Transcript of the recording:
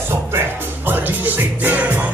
So bad. What did you say? Damn.